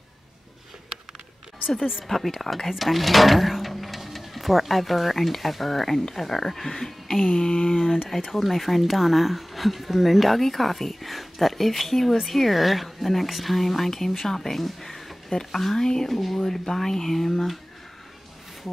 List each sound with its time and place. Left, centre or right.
2.0 s speech: centre
7.3 s speech: centre
8.4 s speech: centre